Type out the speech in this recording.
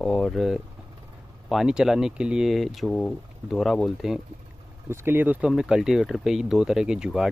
और पानी चलाने के लिए जो दोहरा बोलते हैं उसके लिए दोस्तों हमने कल्टीवेटर पे ही दो तरह के जुगाड़।